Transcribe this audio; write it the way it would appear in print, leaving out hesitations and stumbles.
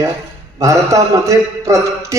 भारतामध्ये प्रत्येक.